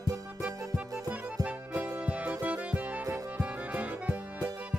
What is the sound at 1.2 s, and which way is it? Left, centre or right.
Music, centre.